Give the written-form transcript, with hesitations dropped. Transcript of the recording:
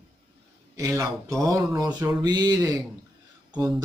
El autor, no se olviden, con